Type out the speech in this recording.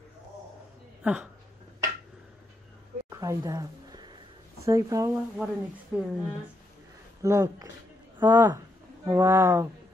Oh, crater. See, Paula, what an experience. Look. Oh, wow.